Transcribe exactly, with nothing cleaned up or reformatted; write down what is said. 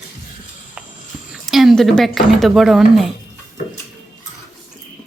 N তোর ব্যাগখানি তো বড় অন্যায়।